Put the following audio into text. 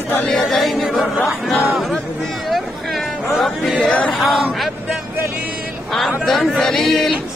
اليدين بالرحمة. ربي ارحم، ربي ارحم عبدا ذليل، عبدا ذليل.